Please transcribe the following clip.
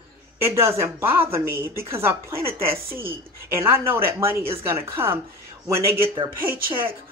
It doesn't bother me because I planted that seed and I know that money is going to come when they get their paycheck.